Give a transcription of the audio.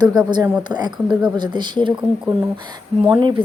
দুর্গাপূজার মতো এখন দুর্গাপূজাতে সেরকম কোনো মনের।